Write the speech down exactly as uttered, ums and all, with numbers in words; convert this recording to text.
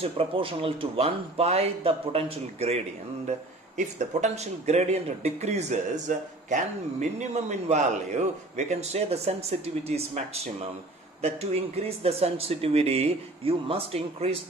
Proportional to one by the potential gradient. If the potential gradient decreases, can minimum in value, we can say the sensitivity is maximum. That to increase the sensitivity, you must increase.